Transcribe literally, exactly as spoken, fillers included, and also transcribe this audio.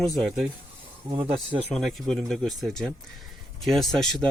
Vardı. Onu da size sonraki bölümde göstereceğim. G S H'ı da.